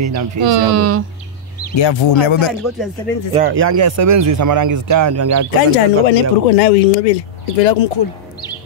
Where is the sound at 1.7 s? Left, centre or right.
Left.